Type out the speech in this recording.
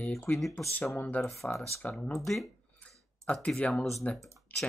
E quindi possiamo andare a fare scala 1D, attiviamo lo snap.